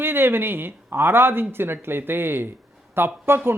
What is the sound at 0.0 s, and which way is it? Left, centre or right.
A man's voice, right.